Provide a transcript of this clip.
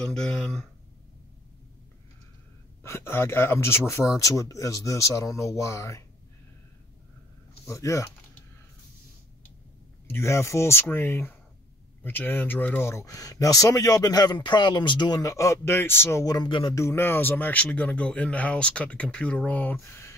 And then I'm just referring to it as this. I don't know why. But yeah, you have full screen with your Android Auto. Now, some of y'all been having problems doing the update. So what I'm going to do now is I'm actually going to go in the house, cut the computer on,